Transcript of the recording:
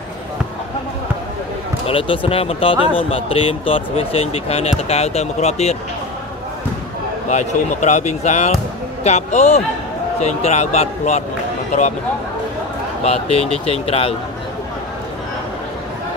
បាទ លើទស្សនាបន្តទៀតមុន បាទ ត្រៀមទាត់ស្វិសចេញពីខាងអ្នកតកៅទៅមកគ្រាប់ទៀត។ បាទ ឈូមកក្រោយពីសាលកាប់ អូ ចេញក្រៅបាត់ ផ្លាត់មកគ្រាប់ បាទ ទាញទៅចេញក្រៅ។